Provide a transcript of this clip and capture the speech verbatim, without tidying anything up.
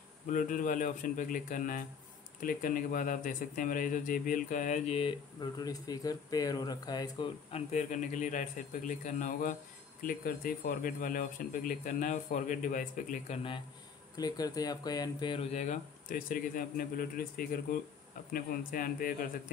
Bluetooth वाले option पर click करना है। क्लिक करने के बाद आप देख सकते हैं मेरा ये जो जे बी एल का है ये Bluetooth speaker pair हो रखा है। इसको अनपेयर करने के लिए राइट साइड पर क्लिक करना होगा। क्लिक करते ही फॉरगेट वाले ऑप्शन पर क्लिक करना है और फॉरगेट डिवाइस पर क्लिक करना है। क्लिक करते ही आपका ये अनपेयर हो जाएगा। तो इस तरीके से अपने ब्लूटूथ स्पीकर को अपने फ़ोन से अनपेयर कर सकते हैं।